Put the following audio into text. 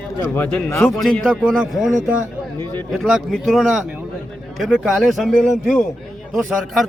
શુભચિંતકોના phone હતા, કેટલાક મિત્રોના, કે ભાઈ કાલે સંમેલન થયું તો સરકાર.